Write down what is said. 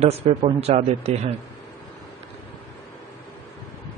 पे पहुंचा देते हैं।